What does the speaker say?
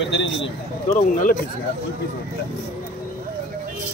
தெரியும் தெரியும். இதோட உங்களுக்கு நல்ல பீஸுங்க, ஃபுல் பீஸ்.